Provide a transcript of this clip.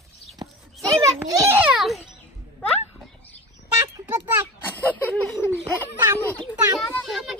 7, 4. Wat? Tak, patak. Tak, tak.